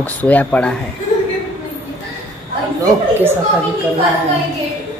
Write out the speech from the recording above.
सोया पड़ा है। लोग के सफाई करना है।